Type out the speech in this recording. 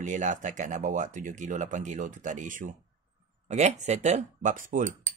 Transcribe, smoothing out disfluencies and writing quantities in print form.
Boleh lah setakat nak bawa 7 kilo, 8 kilo tu tak ada isu. Okay, settle bab spool.